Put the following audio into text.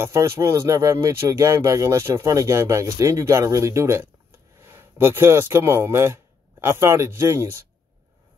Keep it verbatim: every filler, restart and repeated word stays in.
First rule is never admit you're a gangbanger unless you're in front of gangbangers. Then you gotta really do that. Because, come on, man. I found it genius.